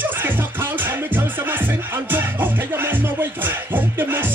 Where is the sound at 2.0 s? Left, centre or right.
Right.